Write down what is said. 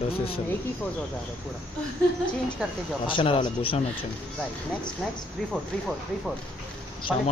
एक ही पोज हो जा रहा है पूरा, चेंज करते जाओ. వర్షన రాలే, భూషణ్ వచ్చింది. Right, next next, 3 4 3 4 3 4. Shyama.